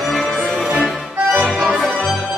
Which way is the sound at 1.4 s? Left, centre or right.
Centre.